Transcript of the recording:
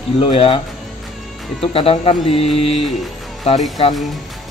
Kilo ya. Itu kadang kan ditarikan.